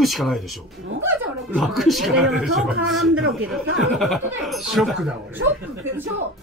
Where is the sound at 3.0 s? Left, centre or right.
Right.